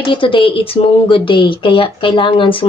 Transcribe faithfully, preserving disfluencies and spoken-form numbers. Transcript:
Today, it's Munggo Day, kaya kailangan.